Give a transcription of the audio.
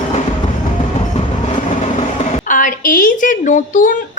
আর এই যে নতুন